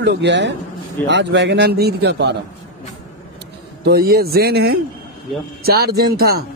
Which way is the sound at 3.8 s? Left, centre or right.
Right.